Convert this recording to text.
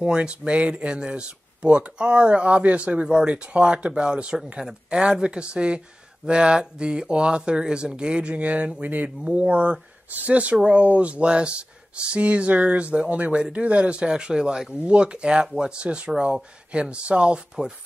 Points made in this book are, obviously, we've already talked about a certain kind of advocacy that the author is engaging in. We need more Ciceros, less Caesars. The only way to do that is to actually look at what Cicero himself put